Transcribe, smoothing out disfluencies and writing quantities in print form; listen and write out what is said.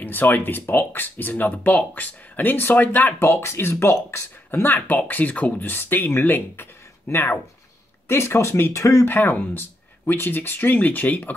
Inside this box is another box, and inside that box is a box, and that box is called the Steam Link. Now, this cost me £2, which is extremely cheap. I